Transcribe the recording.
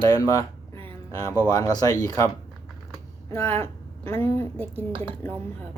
ได้แม่นบ่ แม่น บ่หวานก็ใส่อีกครับ ว่ามันได้กินแต่นมครับ